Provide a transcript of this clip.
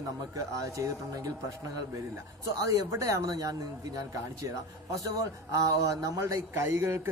നമുക്ക് ചെയ്തിട്ടുണ്ടെങ്കിൽ പ്രശ്നങ്ങൾ വരില്ല. സോ അത് എവിടെയാണെന്ന് ഞാൻ നിങ്ങൾക്ക് കാണിച്ചു തരാം. First of all നമ്മളുടെ ഈ കൈകൾക്ക്